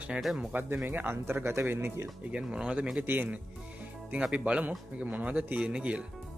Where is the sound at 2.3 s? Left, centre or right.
Right.